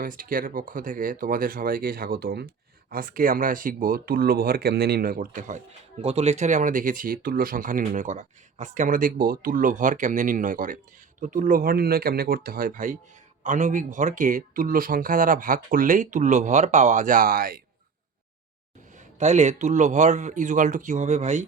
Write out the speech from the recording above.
Chemistry কেয়ারের পক্ষ থেকে তোমাদের সবাইকে স্বাগতম। আজকে আমরা শিখব তুল্য ভর কেমনে নির্ণয় করতে হয়। গত লেকচারে আমরা দেখেছি তুল্য সংখ্যা নির্ণয় করা, আজকে আমরা দেখব তুল্য ভর কেমনে নির্ণয় করে। তো তুল্য ভর নির্ণয় কেমনে করতে হয় ভাই? আণবিক ভরকে তুল্য সংখ্যা দ্বারা ভাগ করলেই তুল্য ভর পাওয়া যায়। তাইলে তুল্য ভর ইজুকাল টু কী হবে ভাই?